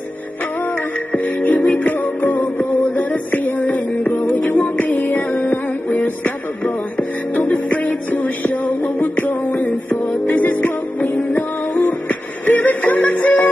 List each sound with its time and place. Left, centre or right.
0.6 s music: left
4.3 s music: left
4.6 s music: left